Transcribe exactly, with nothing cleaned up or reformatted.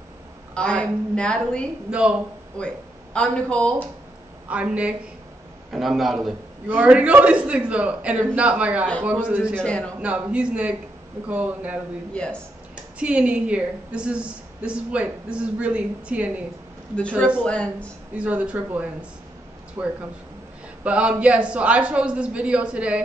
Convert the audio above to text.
I'm Natalie. No. Wait. I'm Nicole. I'm Nick. And I'm Natalie. You already know these things though. And if not, my guy, welcome, to the, Welcome to the channel. channel. No, but he's Nick, Nicole, Natalie. Yes. T N E here. This is this is what this is really T N E. The triple N's. These are the triple N's. That's where it comes from. But um yes, so I chose this video today.